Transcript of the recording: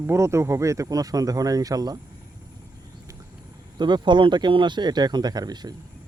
বড়তেও হবে, এতে কোনো সন্দেহ নাই ইনশাল্লাহ। তবে ফলনটা কেমন আসে এটা এখন দেখার বিষয়।